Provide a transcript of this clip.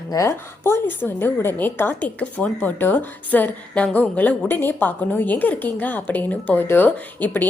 Police வந்து உடனே கார்த்திக்கு phone போட்டு, சார் நாங்கள் உங்களை உடனே பார்க்கணும், எங்கே இருக்கீங்க அப்படின்னு போது இப்படி.